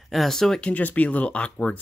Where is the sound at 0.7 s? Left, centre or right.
Left.